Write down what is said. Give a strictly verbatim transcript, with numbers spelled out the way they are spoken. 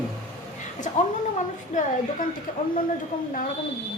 আচ্ছা, অন্য অন্য মানুষ আহ, দোকান থেকে অন্য অন্য রকম নানা রকম।